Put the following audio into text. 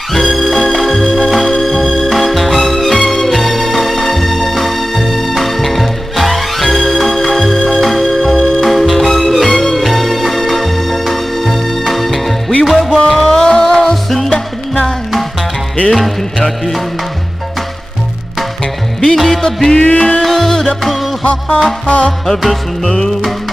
We were waltzing that night in Kentucky beneath a beautiful harvest moon.